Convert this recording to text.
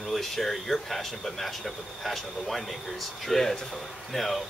Really share your passion, but match it up with the passion of the winemakers. Sure. Yeah, definitely. Now,